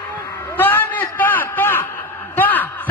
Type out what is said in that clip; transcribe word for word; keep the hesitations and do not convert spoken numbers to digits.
तो नी तो तो तो।